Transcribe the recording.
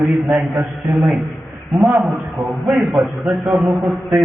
Рідненька щемить. Мамочко, вибач за чорну хустину.